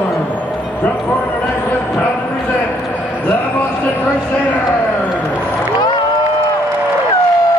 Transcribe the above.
Drum Corps International is proud to present the Boston Crusaders.